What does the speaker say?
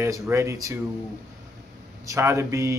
That's ready to try to be